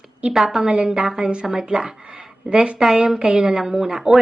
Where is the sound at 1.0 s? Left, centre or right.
Centre.